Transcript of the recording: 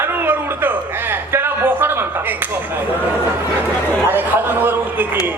खालून वर उडतं त्याला बोकड म्हणतात. अरे, खालून वर उडते ती.